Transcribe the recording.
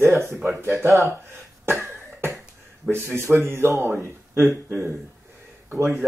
C'est pas le Qatar, mais c'est soi-disant, comment ils